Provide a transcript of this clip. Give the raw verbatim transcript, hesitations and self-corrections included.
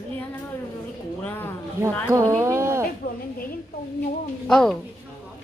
Nó cơ. Ờ.